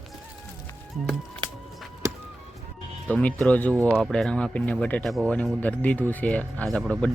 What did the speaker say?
તો મિત્રો જુઓ, આપણે રામાપીરને બટેટા પૌવાને એવું ધરી દીધું છે. આજ આપણો.